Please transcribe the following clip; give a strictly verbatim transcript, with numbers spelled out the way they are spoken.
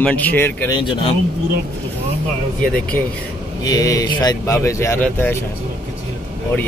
Comment share करें जनाब। पूरा तूफान आया। ये देखें, ये शायद बाब ज़ियारत है शायद और।